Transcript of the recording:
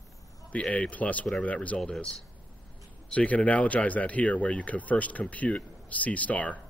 The A plus whatever that result is. So you can analogize that here where you can first compute C star.